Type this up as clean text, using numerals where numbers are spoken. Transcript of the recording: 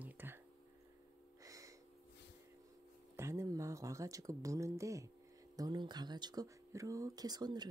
그러니까 나는 막 와가지고 무는데 너는 가가지고 이렇게 손으로.